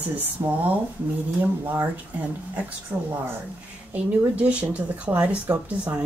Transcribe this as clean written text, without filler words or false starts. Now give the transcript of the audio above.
This is small, medium, large, and extra large. A new addition to the Kaleidoscope design.